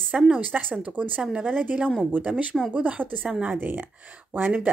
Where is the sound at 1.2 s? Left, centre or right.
Centre; by 3.8 s right.